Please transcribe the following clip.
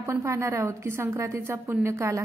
आपण पाहणार आहोत की संक्रांतीचा पुण्यकाल.